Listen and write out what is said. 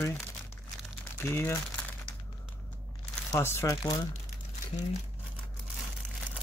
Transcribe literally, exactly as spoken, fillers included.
Gear, fast track one. Okay.